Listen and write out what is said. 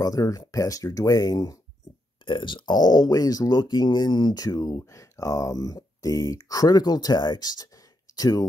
Brother, Pastor Dwayne, is always looking into the critical text to